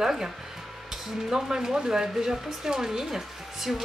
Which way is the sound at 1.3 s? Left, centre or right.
Centre.